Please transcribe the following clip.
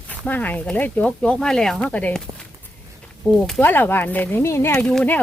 มาให้ก็เลยจกจกมาแล้วเฮาก็ได้ ปลูกตัวละบานได้มีแนวอยู่แนว